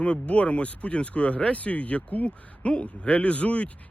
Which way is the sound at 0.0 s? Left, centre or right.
Left.